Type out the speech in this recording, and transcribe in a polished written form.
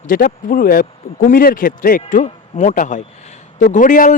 যেটা কুমিরের ক্ষেত্রে একটু মোটা হয়। তো ঘড়িয়াল।